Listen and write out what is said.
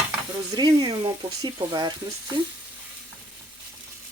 Розрівнюємо по всій поверхності.